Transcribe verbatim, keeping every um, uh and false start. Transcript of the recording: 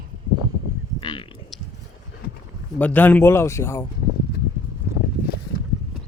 બધાને બોલાવશે હાવ.